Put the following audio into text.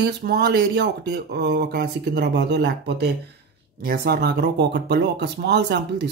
Small area ఒకటి, ఒక సికింద్రాబాదో లేకపోతే ఎస్ఆర్ నగర్, కూకట్పల్లి ఒక స్మాల్ శాంపుల్.